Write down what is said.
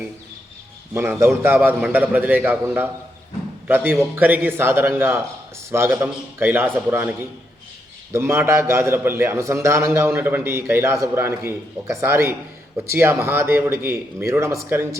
మన దౌలతాబాద్ మండల ప్రజలే కాకుండా ప్రతి ఒక్కరికి సాదరంగా స్వాగతం కైలాసపురానికి. దొమ్మాట గాజులపల్లి అనుసంధానంగా ఉన్నటువంటి ఈ కైలాసపురానికి ఒక్కసారి వచ్చి ఆ మహాదేవుడికి మీరు నమస్కరించి.